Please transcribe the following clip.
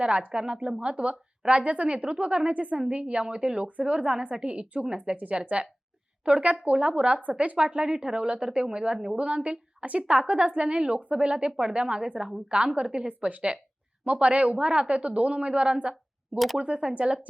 राजकारणातलं महत्व, राज्याचं नेतृत्व करण्याची संधी यामुळे ते लोकसभेवर जाण्यासाठी इच्छुक नसल्याची चर्चा आहे. थोडक्यात कोल्हापुरात सतेज पाटलांनी ठरवलं तर ते उमेदवार निवडून आणतील अशी ताकद असल्याने लोकसभेला ते पडद्यामागेच राहून काम करतील हे स्पष्ट आहे. मग पर्याय उभा राहतोय तो दोन उमेदवारांचा. गोकुळचे संचालक.